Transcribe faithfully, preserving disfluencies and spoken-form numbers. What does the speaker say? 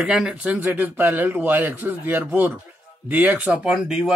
Second, since it is parallel to y-axis, therefore dx upon dy.